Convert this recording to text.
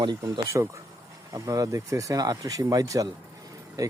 আলাইকুম দর্শক, আপনারা দেখতেছেন আটরশি মাইজাল। এই।